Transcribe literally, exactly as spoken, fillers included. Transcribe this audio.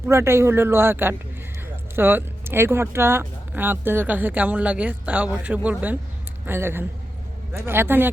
পুরাটাই হলো লোহা কাঠ। তো এই ঘরটা আপনাদের কাছে কেমন লাগে তা অবশ্যই বলবেন। এই দেখেন, এখানে।